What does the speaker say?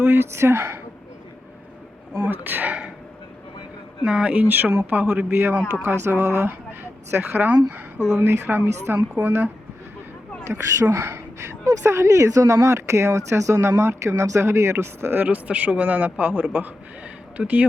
Будується. От. На іншому пагорбі я вам показувала це храм, головний храм міста Анкона. Так що, ну, взагалі, зона марки, оця зона марки, вона взагалі розташована на пагорбах. Тут є